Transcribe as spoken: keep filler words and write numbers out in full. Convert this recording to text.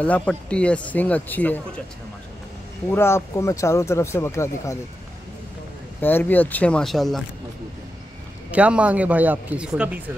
गला पट्टी है, सिंग अच्छी है, कुछ अच्छा है माशाअल्लाह। पूरा आपको मैं चारों तरफ से बकरा दिखा देता हूँ। पैर भी अच्छे हैं माशाअल्लाह। मजबूत है। क्या मांगे भाई आपकी इसको? इसका बीस।